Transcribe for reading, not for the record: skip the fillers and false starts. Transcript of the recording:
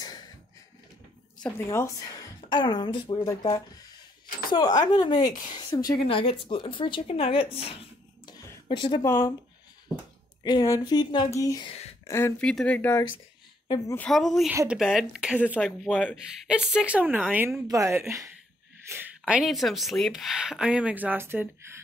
Something else. I don't know. I'm just weird like that. So I'm going to make some chicken nuggets, gluten-free chicken nuggets, which are the bomb, and feed Nuggy and feed the big dogs. And probably head to bed because it's like, what? It's 6:09, but I need some sleep. I am exhausted.